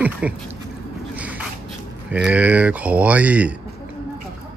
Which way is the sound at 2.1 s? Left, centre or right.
Centre.